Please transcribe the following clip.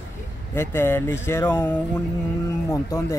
Le hicieron un montón de